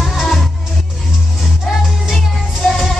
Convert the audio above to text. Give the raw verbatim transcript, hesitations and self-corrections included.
Love is the answer.